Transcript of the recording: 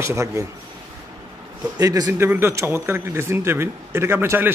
থাকবে। তো এই ড্রেসিং টেবিলটা চমৎকার একটি ড্রেসিং টেবিল। এটাকে আপনি চাইলে